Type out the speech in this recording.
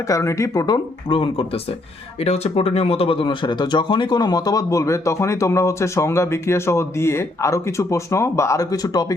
কারণ এটি প্রোটন গ্রহণ করতেছে। এটা হচ্ছে প্রোটনীয় মতবাদ অনুসারে। তো যখনই কোনো মতবাদ বলবে তখনই তোমরা হচ্ছে সংজ্ঞা বিক্রিয়া সহ দিয়ে আরও কিছু প্রশ্ন বা আরও কিছু টপিক।